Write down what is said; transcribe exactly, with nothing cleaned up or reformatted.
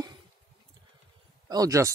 I'll just